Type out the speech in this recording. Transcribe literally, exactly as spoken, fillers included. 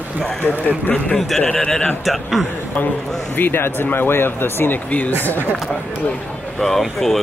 V-Dad's in my way of the scenic views. Bro, I'm cool.